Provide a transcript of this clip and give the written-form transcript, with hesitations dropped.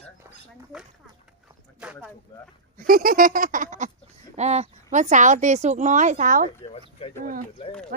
วันพุธค่ะ วันศุกร์เหรอ เออ วันเสาร์ติ ศุกร์น้อย เสาร์ ใกล้จะวันหยุดแล้ว